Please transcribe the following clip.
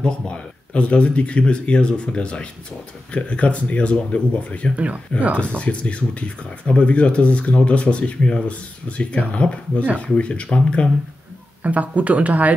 Nochmal, also da sind die Krimis eher so von der seichten Sorte. Katzen eher so an der Oberfläche. Ja, das ist jetzt nicht so tiefgreifend. Aber wie gesagt, das ist genau das, was ich gerne habe, was ich ruhig entspannen kann. Einfach gute Unterhaltung.